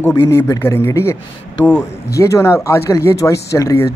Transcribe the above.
को भी इनहिबिट करेंगे, ठीक है। तो ये जो ना आजकल ये चॉइस चल रही है।